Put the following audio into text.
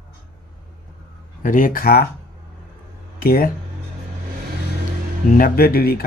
रेखा के 90 डिग्री का।